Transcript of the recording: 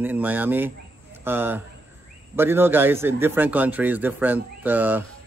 In Miami. But you know, guys, in different countries, different.